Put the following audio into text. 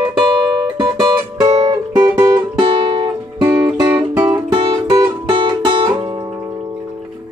(no speech)